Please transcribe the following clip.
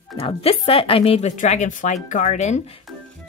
Now this set I made with Dragonfly Garden.